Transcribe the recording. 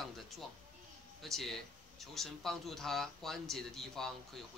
的壮，而且求神帮助他关节的地方可以恢。